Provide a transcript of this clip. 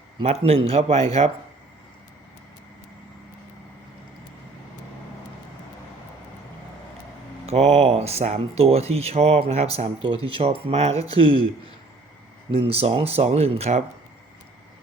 มัด 1 เข้าไปครับ ก็ 3 ตัวที่ชอบนะครับ 3 ตัวที่ชอบมากก็คือ 1221 ครับ